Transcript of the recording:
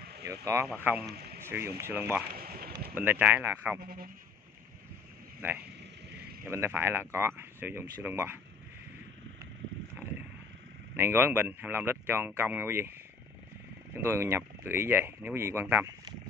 Giữa có và không sử dụng xi lông bò. Bên tay trái là không. Đây. Và bên tay phải là có sử dụng xi lông bò. Này gói bình 25 lít cho công nha quý vị. Chúng tôi nhập từ Ý về nếu quý vị quan tâm.